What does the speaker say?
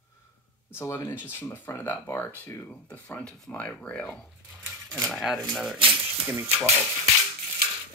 It's 11 inches from the front of that bar to the front of my rail. And then I added another inch to give me 12.